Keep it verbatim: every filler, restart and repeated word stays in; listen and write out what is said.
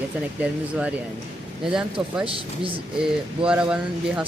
Yeteneklerimiz var yani. Neden Tofaş? Biz e, bu arabanın bir